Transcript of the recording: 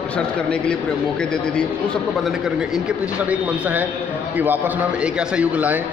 Research करने के लिए मौके देती थी, उन सबको बंद करेंगे। इनके पीछे सब एक मंशा है कि वापस में हम एक ऐसा युग लाएं।